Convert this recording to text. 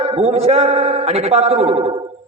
भूम शहर आणि पात्रूड.